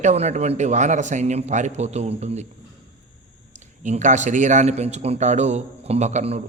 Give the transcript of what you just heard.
ఉన్నటువంటి వానర సైన్యం పారిపోతూ ఉంటుంది. ఇంకా శరీరాన్ని పెంచుకుంటాడు కుంభకర్ణుడు.